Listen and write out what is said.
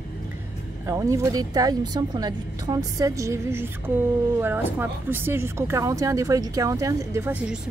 Alors au niveau des tailles, il me semble qu'on a du 37, j'ai vu jusqu'au... Alors est-ce qu'on va pousser jusqu'au 41? Des fois il y a du 41, des fois c'est juste.